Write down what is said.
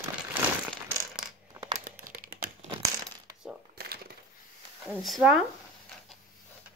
So. Und zwar.